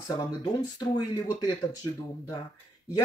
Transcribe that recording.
Мы дом строили, вот этот же дом, да. Я